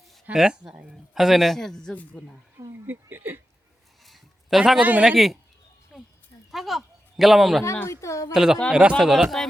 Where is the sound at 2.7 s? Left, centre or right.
Right.